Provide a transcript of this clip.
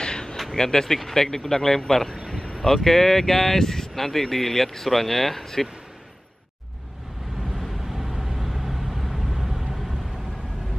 Dengan teknik udang lempar. Oke guys, nanti dilihat keseruannya. Sip.